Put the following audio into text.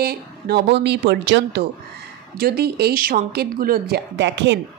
নবমী পর্যন্ত যদি এই সংকেতগুলো দেখেন।